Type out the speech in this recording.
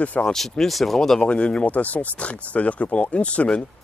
Faire un cheat meal, c'est vraiment d'avoir une alimentation stricte, c'est-à-dire que pendant une semaine,